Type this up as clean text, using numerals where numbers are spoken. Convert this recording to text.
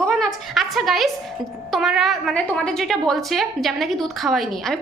ভগবান আছে। আচ্ছা গাইস, তোমরা মানে তোমাদের যেটা বলছে যে আমি নাকি দুধ খাওয়াইনি, আমি।